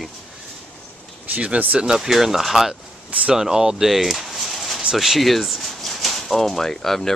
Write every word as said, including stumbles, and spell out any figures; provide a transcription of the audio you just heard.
She's been sitting up here in the hot sun all day. So she is, oh my, I've never.